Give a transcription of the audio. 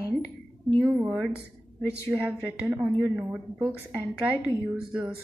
New words which you have written on your notebooks and try to use those.